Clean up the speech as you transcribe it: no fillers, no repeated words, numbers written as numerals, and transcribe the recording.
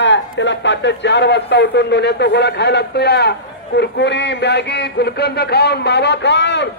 त्याला पहाटे 4 वाजता उठून लोण्याचा गोळा खायला लागतो. या कुरकुरी, मॅगी, गुलकंद खाऊन, मावा खाऊन.